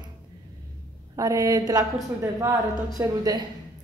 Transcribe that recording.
Are de la cursul de vară tot felul de